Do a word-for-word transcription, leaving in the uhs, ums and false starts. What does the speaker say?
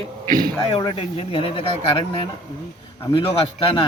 काय एवढं टेन्शन घेण्याचं काय कारण नाही ना. आम्ही लोक असताना.